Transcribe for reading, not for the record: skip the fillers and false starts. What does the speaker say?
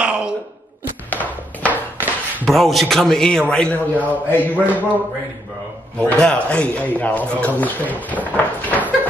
Bro, she coming in right now, y'all. Hey, you ready, bro? Ready, bro. No doubt. Hey, y'all, I'm finna cover this face.